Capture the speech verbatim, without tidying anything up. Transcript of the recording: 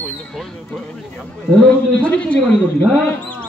자, 여러분들 사진 쪽에 가는 겁니다.